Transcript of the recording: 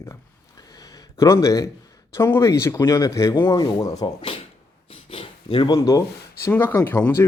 그런데 1929년에 대공황이 오고 나서 일본도 심각한 경제